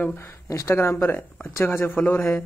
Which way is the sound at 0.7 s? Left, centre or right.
Left.